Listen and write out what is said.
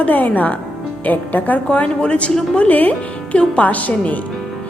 দেয় না। 1 টাকার কয়েন বলেছিলাম বলে কেউ পাশে নেই।